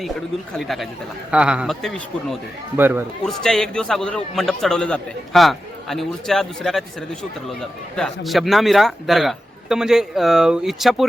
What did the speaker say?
इकडे घेऊन खाली टाकायचं त्याला. हा हा हा मग ते विष पूर्ण होते. बरं बरं उर्सच्या एक दिवस अगोदर मंडप चढवलं जाते आणि उर्सच्या दुसऱ्या का तिसऱ्या दिवशी उतरलं जाते. शबना मीरा दर्गा तर म्हणजे इच्छापूर्ण.